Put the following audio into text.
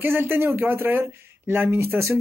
Que es el técnico que va a traer la administración.